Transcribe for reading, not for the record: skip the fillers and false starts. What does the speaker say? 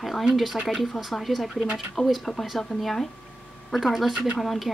Tightlining, just like I do false lashes, I pretty much always poke myself in the eye, regardless of if I'm on camera.